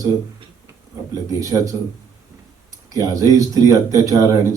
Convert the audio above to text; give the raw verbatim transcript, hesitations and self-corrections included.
आपल्या देशाचं, की आजही स्त्री अत्याचार आणि.